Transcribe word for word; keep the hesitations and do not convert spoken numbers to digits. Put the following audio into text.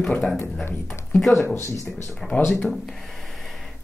Importante della vita. In cosa consiste questo proposito?